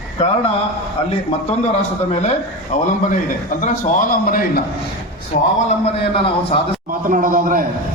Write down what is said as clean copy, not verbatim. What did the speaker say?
ಕಾರಣ ಅಲ್ಲಿ ಮತ್ತೊಂದು ರಾಷ್ಟ್ರದ ಮೇಲೆ ಅವಲಂಬನೆ ಇದೆ, ಅಂದರೆ ಸ್ವಾವಲಂಬನೆ ಇಲ್ಲ. ಸ್ವಾವಲಂಬನೆಯನ್ನು ನಾವು ಮಾತನಾಡೋದಾದರೆ.